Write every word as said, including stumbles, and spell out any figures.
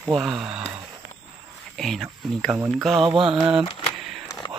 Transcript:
Wow. Enak nih kawan-kawan.